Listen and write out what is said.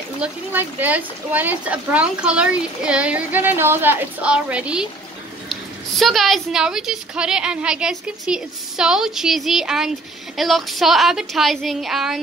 Looking like this. When it's a brown color, you're gonna know that it's all ready. So guys, now we just cut it, and how you guys can see, it's so cheesy and it looks so appetizing. And